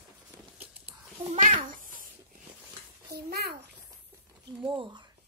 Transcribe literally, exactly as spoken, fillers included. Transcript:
A mouse. A mouse. More.